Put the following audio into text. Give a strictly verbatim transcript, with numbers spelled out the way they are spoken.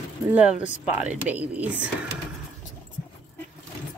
Love the spotted babies.